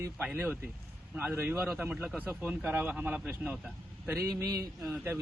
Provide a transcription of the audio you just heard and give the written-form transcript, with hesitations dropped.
पाहिले होते, पण आज रविवार होता, म्हटलं कसं फोन करावा हा मला प्रश्न होता. तरी मी त्या.